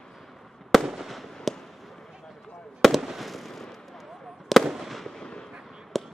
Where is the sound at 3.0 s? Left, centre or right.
Centre.